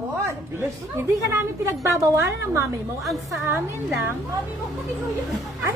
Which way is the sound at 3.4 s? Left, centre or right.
Right.